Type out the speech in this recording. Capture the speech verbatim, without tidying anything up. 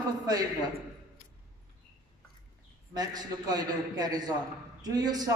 A favor. Max Lucado carries on. Do yourself.